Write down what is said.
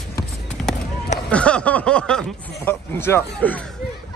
مروان صباط مشى.